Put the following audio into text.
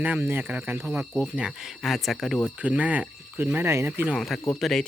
นำแหน่ก็แล้วกัน เพราะว่ากบเนี่ยอาจจะกระโดดขึ้นมาได้นะพี่น้อง ถ้ากบตัวใด